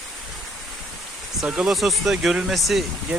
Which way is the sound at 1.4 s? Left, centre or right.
Centre.